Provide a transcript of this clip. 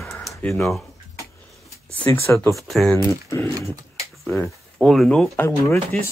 You know, 6 out of 10. All in all, I will rate this.